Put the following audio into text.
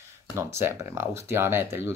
Non sempre, ma ultimamente, gli